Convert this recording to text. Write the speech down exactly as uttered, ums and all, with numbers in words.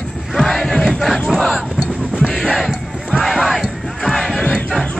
Keine Diktatur! Frieden, Freiheit, keine Diktatur!